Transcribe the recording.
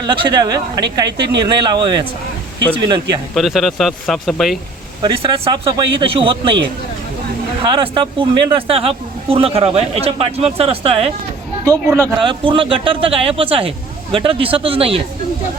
लक्ष द्यावे आणि काहीतरी निर्णय लावावे याचा, हीच विनंती आहे. परिसरात साफसफाई? परिसरात साफसफाई ही तशी होत नाही आहे. हा रस्ता मेन रस्ता हा पूर्ण खराब आहे. याच्या पाठीमागचा रस्ता आहे तो पूर्ण खराब आहे. पूर्ण गटर तर गायबच आहे, गटर दिसतच नाही आहे.